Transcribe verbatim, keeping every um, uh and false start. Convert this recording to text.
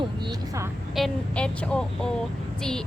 งิค่ะ N H O O G.